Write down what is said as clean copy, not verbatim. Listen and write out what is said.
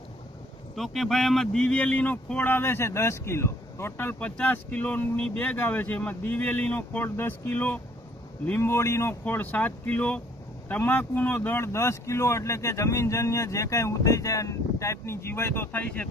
તો કે ભાઈ, આમાં દિવેલીનો ખોળ આવે છે 10 કિલો. ટોટલ 50 કિલોની બેગ આવે છે. એમાં દિવેલીનો ખોળ 10 કિલો, લીંબોળીનો ખોળ 7 કિલો, તમાકુનો દળ 10 કિલો, એટલે કે જમીનજન્ય જે કાંઈ ઉદય ટાઈપની જીવાતો થાય છે.